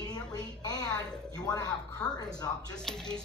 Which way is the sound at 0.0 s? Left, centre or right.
Centre.